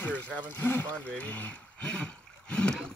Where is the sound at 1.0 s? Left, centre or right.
Left.